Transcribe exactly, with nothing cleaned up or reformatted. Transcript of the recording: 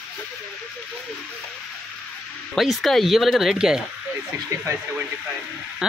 भाई इसका ये वाले का रेट क्या है? Sixty five seventy five.